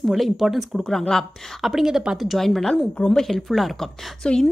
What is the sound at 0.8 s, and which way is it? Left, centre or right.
Speech, centre.